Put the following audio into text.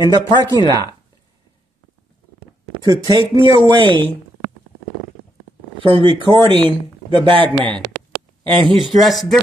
In the parking lot to take me away from recording the Bagman. And he's dressed different.